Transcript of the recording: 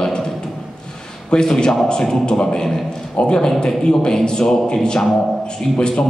L'architettura. Questo, diciamo, se tutto va bene. Ovviamente io penso che, diciamo, in questo